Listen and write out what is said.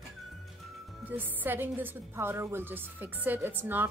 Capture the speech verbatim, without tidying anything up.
Just setting this with powder will just fix it. It's not